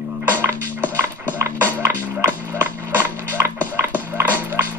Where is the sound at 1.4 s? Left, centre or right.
Right.